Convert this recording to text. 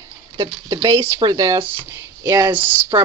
The base for this is from